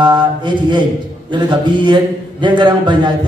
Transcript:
88. Yen ka bï yen, Deŋ Gäräŋ Bɛ̈ny, I